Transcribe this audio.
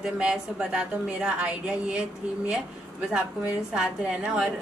मैं ऐसे बताता हूँ, मेरा आइडिया ये है, थीम ये है, बस आपको मेरे साथ रहना है और।